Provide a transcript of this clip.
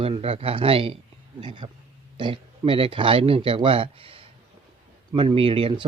มินราคาให้นะครับ แต่ไม่ได้ขายเนื่องจากว่า มันมีเหรียญ